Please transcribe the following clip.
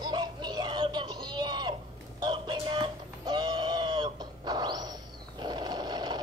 Let me out of here! Open up! Help!